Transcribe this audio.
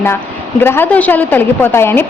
గ్రహ దోషాలు తొలగిపోతాయని.